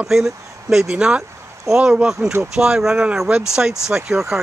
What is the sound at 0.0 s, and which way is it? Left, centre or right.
Speech, centre.